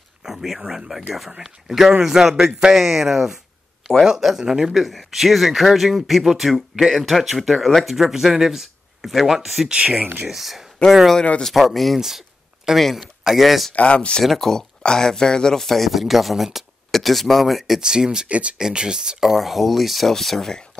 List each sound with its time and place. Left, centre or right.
0.2 s speech: centre
4.8 s speech: centre
9.7 s speech: right
10.2 s speech: centre
10.8 s speech: left
11.5 s speech: centre
13.7 s speech: left
14.2 s speech: centre
17.7 s speech: centre
18.3 s speech: right
18.6 s speech: centre